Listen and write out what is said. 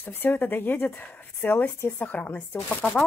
Что все это доедет в целости и сохранности. Упаковал.